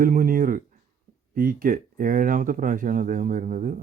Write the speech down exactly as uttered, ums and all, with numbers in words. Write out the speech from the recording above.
Muneer P K ഏഴാമത്തെ പ്രാവശ്യമാണ് അദ്ദേഹം വരുന്നത്.